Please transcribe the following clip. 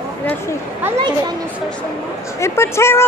Let's see. I like dinosaurs so much. It's potato.